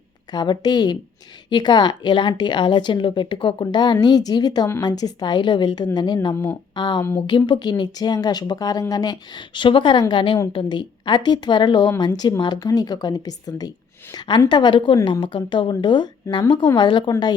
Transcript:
కాబట్టి ఇక ఎలాంటి ఆలోచనలు పెట్టుకోకుండా నీ జీవితం మంచి స్థాయిలో వెళ్తుందని నమ్ము. ఆ ముగింపుకి నిశ్చయంగా శుభకరంగానే ఉంటుంది. అతి త్వరలో మంచి మార్గం నీకు కనిపిస్తుంది. అంతవరకు నమ్మకంతో ఉండు. నమ్మకం వదలకుండా.